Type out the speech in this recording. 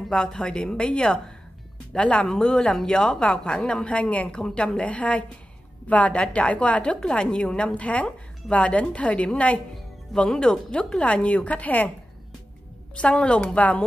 Vào thời điểm bấy giờ đã làm mưa làm gió vào khoảng năm 2002 và đã trải qua rất là nhiều năm tháng, và đến thời điểm này vẫn được rất là nhiều khách hàng săn lùng và mua.